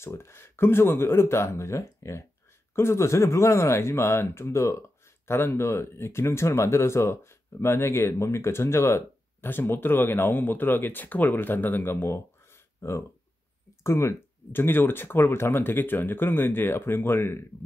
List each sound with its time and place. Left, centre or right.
0.0 s speech: left